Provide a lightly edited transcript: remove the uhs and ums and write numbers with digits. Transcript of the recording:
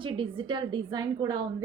Digital design కూడా ఉంది.